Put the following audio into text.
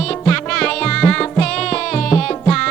তাকায় আছে।